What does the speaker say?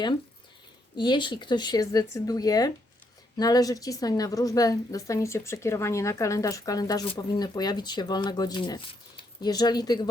I jeśli ktoś się zdecyduje, należy wcisnąć na wróżbę, dostaniecie przekierowanie na kalendarz. W kalendarzu powinny pojawić się wolne godziny. Jeżeli tych